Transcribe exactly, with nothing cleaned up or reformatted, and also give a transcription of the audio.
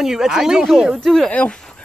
You. It's I illegal. Don't, dude,